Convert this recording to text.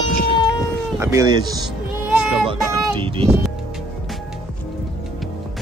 Amelia's still not got a DD.